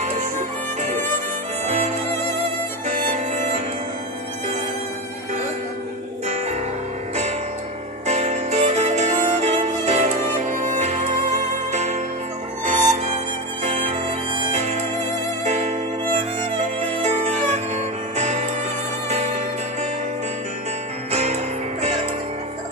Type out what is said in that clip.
(no speech)